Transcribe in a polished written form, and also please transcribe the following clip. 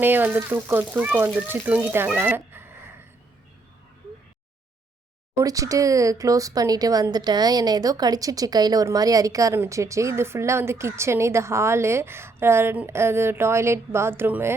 வந்து தூக்கம் வந்துடுச்சு, தூங்கிட்டாங்க. முடிச்சுட்டு க்ளோஸ் பண்ணிவிட்டு வந்துட்டேன். என்னை ஏதோ கடிச்சிடுச்சு கையில், ஒரு மாதிரி அரிக்க ஆரம்பிச்சிடுச்சு. இது ஃபுல்லாக வந்து கிச்சனு, இது ஹாலு, அது டாய்லெட், பாத்ரூமு.